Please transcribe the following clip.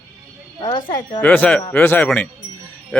விவசாயத்து. விவசாய பணி.